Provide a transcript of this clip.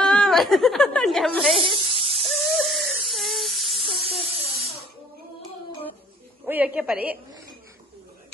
उयो के परे?